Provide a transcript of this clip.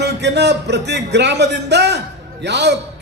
ತಾಲೂಕಿನ ಪ್ರತಿ ಗ್ರಾಮದಿಂದ ಯಾವ.